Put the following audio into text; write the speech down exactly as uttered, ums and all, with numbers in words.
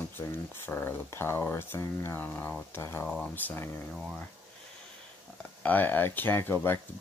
Something for the power thing. I don't know what the hell I'm saying anymore. I, I can't go back to